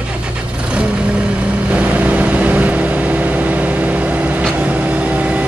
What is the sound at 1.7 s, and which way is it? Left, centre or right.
Vehicle, right.